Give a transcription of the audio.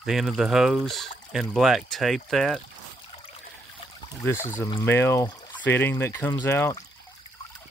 The end of the hose and black tape that. This is a male fitting that comes out.